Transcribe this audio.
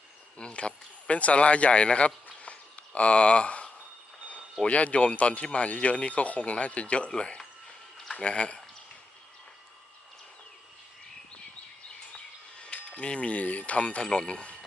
ครับเป็นศาลาใหญ่นะครับ โอ้ญาติโยมตอนที่มาเยอะๆนี่ก็คงน่าจะเยอะเลย นะฮะ นี่มีทำถนน